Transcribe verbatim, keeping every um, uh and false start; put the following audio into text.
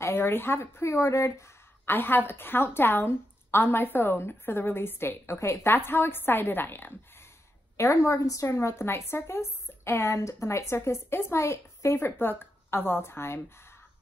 I already have it pre-ordered. I have a countdown on my phone for the release date, okay? That's how excited I am. Erin Morgenstern wrote The Night Circus, and The Night Circus is my favorite book of all time.